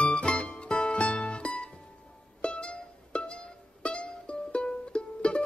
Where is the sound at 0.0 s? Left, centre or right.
Left.